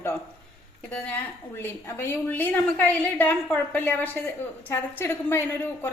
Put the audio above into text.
കേട്ടോ. ഇത് ഞാൻ ഉള്ളി, അപ്പൊ ഈ ഉള്ളി നമുക്ക് അതിലിടാം, കുഴപ്പമില്ല. പക്ഷെ ചതച്ചെടുക്കുമ്പോൾ അതിനൊരു